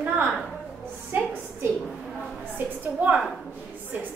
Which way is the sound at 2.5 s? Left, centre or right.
Right.